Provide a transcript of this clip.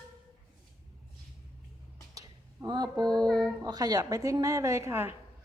อ๋อปูเอาขยะไปทิ้งแน่เลยค่ะ